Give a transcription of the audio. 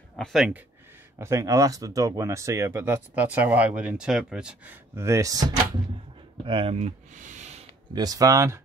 I think I'll ask the dog when I see her, but that's how I would interpret this van.